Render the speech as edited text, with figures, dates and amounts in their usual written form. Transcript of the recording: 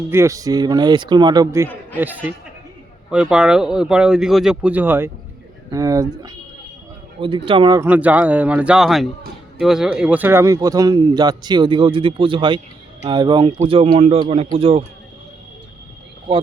অবধি এসছি, মানে স্কুল মাঠ অবধি এসছি। ওই পাড়ায় ওইদিকেও যে পুজো হয়, ওই দিকটা আমার এখনও মানে যাওয়া হয়নি। এবছরে আমি প্রথম যাচ্ছি। ওইদিকেও যদি পুজো হয় এবং পুজো মণ্ডপ মানে পুজো।